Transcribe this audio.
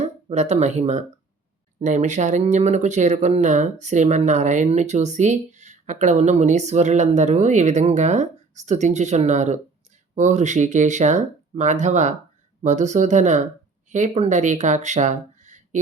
వ్రత మహిమ. నైమిషారణ్యమునకు చేరుకున్న శ్రీమన్నారాయణుని చూసి అక్కడ ఉన్న మునీశ్వరులందరూ ఈ విధంగా స్తుతించుచున్నారు. ఓ హృషీకేశ, మాధవ, మధుసూదన, హే పుండరీకాక్ష, ఈ